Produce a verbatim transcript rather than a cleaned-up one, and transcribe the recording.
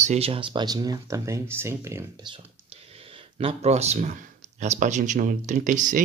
Seja, raspadinha também sem prêmio, pessoal. Na próxima, raspadinha de número trinta e seis.